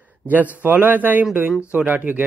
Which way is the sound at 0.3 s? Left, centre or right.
Right.